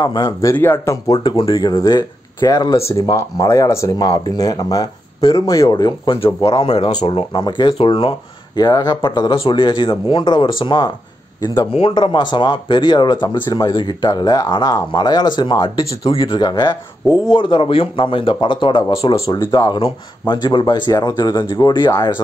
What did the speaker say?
வெறியாட்டம் போட்டு கொண்டிருக்கிறது கேரள சினிமா, மலையாள சினிமா அப்படின்னு நம்ம பெருமையோடையும் கொஞ்சம் பொறாமையோட தான் சொல்லணும். நமக்கே சொல்லணும், ஏகப்பட்டதில் சொல்லியாச்சு. இந்த 3.5 வருஷமாக, இந்த 3.5 மாதமாக பெரிய அளவில் தமிழ் சினிமா எதுவும் ஹிட் ஆகலை. ஆனால் மலையாள சினிமா அடித்து தூக்கிட்டு இருக்காங்க. ஒவ்வொரு தடவையும் நம்ம இந்த படத்தோட வசூலை சொல்லி தான் ஆகணும். மஞ்சும்மல் பாய்ஸ் 225 கோடி, 1000.